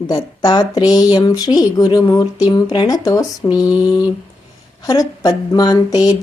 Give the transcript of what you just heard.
ದತ್ತಾತ್ರೇಯಂ ಶ್ರೀಗುರುಮೂರ್ತಿಂ ಪ್ರಣತೋಸ್ಮಿ. ಹೃತ್ಪದ್ಮಾಂತೆ.